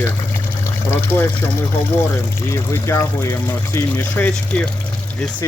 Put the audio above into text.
Про те, що ми говоримо і витягуємо ці мішечки.